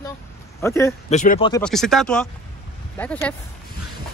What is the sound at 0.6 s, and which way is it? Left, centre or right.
Speech, centre.